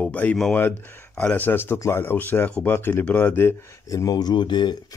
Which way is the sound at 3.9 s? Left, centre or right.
Left.